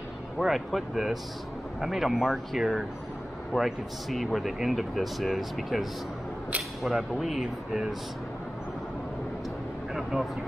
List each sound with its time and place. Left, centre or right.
0.4 s speech: centre
10.1 s speech: centre